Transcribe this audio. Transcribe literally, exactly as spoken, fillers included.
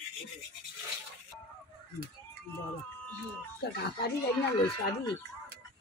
বড় গাপারি যাই না লইসারি।